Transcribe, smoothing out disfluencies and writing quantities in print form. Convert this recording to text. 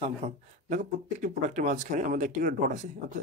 সাম form. দেখো, প্রত্যেকটি প্রোডাক্টের মাঝখানে আমাদের একটি করে ডট আছে, অর্থাৎ।